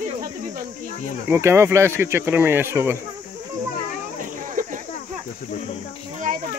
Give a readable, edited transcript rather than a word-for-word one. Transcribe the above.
वो कैमोफ्लेज के चक्कर में है इस वक्त। कैसे बैठा हुआ?